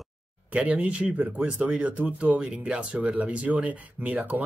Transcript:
Cari amici, per questo video è tutto, vi ringrazio per la visione, mi raccomando.